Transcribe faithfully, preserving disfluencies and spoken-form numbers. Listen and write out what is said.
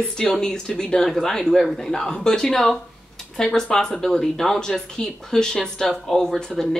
Still needs to be done because I ain't do everything now. But you know, take responsibility. Don't just keep pushing stuff over to the next.